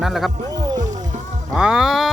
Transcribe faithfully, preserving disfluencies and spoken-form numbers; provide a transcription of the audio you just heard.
นั่นแหละครับ อ๋อ